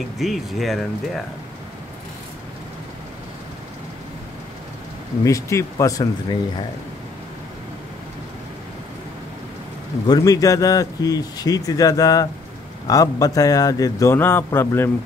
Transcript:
These here and there. मिष्टी पसंद नहीं है। गर्मी ज़्यादा कि शीत ज़्यादा, आप बताया जो दोनों प्रॉब्लम।